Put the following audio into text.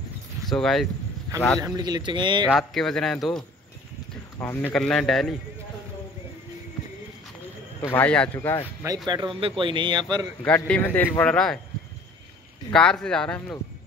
So guys, हम निकल चुके हैं। रात के बज रहे हैं 2 और हम निकल रहे हैं दिल्ली। तो भाई आ चुका है। भाई पेट्रोल पंप पे कोई नहीं यहाँ पर, गड्डी में तेल पड़ रहा है, कार से जा रहे हैं हम लोग।